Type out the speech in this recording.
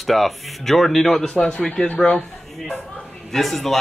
Stuff. Jordan, do you know what this last week is, bro? This is the last.